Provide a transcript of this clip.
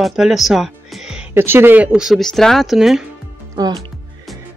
Olha só. Eu tirei o substrato, né? Ó.